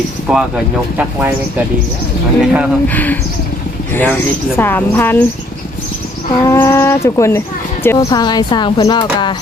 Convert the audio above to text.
กว่าก็ยกจักไม้มันก็ดีแล้วแนวฮิตเลย 3,000ทุกคนเลยเจอพังไอสร้างเพิ่นเว้ากะ